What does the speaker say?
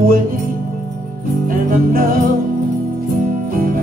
Away, and I know.